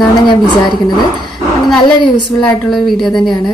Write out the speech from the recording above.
ഞാൻ വിചാരിക്കുന്നത്. നല്ലൊരു യൂസ്ഫുൾ ആയിട്ടുള്ള ഒരു വീഡിയോ തന്നെയാണ്.